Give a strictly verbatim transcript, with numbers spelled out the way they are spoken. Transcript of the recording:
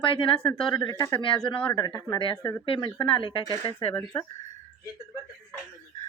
पाहिजे नसेल तर ऑर्डर टाका, मी अजून ऑर्डर टाकणार आहे. असं त्याचं पेमेंट पण आले काय काय त्या साहेबांचं.